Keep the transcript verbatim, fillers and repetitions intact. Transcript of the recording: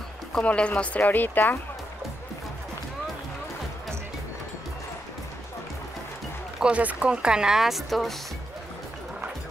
Como les mostré ahorita. Cosas con canastos.